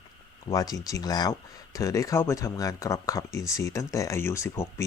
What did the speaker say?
ว่าจริงๆ แล้ว เธอได้เข้าไปทำงานกับคลับอินทรีตั้งแต่อายุ 16 ปี